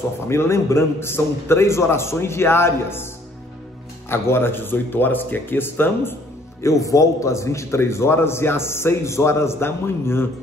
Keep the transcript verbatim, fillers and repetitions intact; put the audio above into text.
Sua família. Lembrando que são três orações diárias. Agora às dezoito horas que aqui estamos, eu volto às vinte e três horas e às seis horas da manhã.